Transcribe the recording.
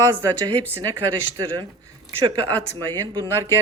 Fazlaca hepsine karıştırın. Çöpe atmayın. Bunlar.